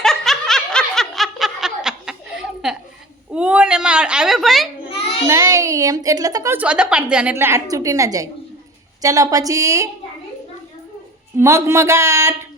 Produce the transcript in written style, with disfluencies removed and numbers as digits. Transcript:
ઉન એમાં આવે ભાઈ? નહીં. એમ એટલે તો કહું છું, અદબ પાડી દેવાની એટલે હાથ છૂટી ના જાય. ચલો, પછી મગમગાટ.